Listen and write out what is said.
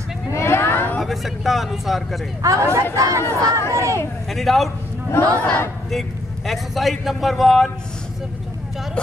आवश्यकता अनुसार करें। आवश्यकता अनुसार करें। Any doubt? No sir. ठीक। Exercise number 1।